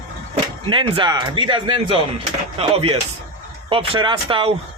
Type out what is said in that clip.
Nędza, bida z nędzą na owies. Poprzerastał.